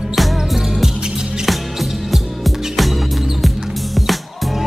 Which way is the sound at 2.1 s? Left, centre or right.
Centre.